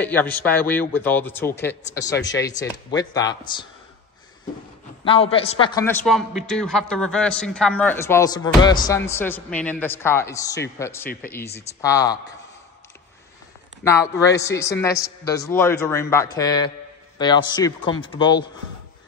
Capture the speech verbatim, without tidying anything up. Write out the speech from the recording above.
You have your spare wheel with all the toolkit associated with that. Now, a bit of spec on this one, we do have the reversing camera as well as the reverse sensors, meaning this car is super, super easy to park. Now, the rear seats in this, there's loads of room back here. They are super comfortable.